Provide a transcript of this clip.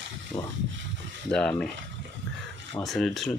Oh, dami. Mga sunod-sunod.